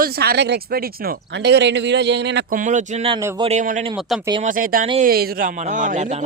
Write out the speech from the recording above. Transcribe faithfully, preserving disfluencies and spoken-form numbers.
సార్లకు respect ఇచ్చినావు అంటే ఇక రెండు వీడియోలు చేయగానే నాకు కొమ్ములు వచ్చిన నన్ను ఎవ్వడు ఏమంటే నేను మొత్తం ఫేమస్ అవుతా అని ఎదురు మనం మాట్లాడతాను.